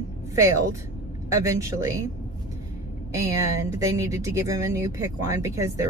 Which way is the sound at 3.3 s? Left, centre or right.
Left.